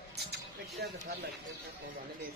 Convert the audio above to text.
Bekle de tarla.